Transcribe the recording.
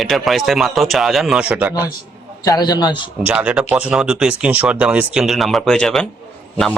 এটার প্রাইস থাকে মাত্র 4900 টাকা। 4900। যার যেটা পছন্দ হবে দ্রুত স্ক্রিনশট দিয়ে আমাদের স্ক্রিন নাম্বার পেয়ে যাবেন। নাম্বার।